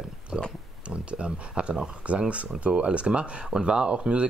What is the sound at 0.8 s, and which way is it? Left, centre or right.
Speech, right.